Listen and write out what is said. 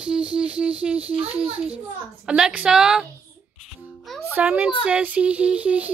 He he he he he he he. Alexa! Simon says he he he.